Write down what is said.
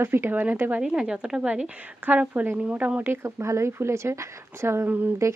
পিঠা বানাতে পারি না, যতটা পারি। খারাপ ফোলেনি, মোটামুটি খুব ভালোই ফুলেছে। সব দেখে।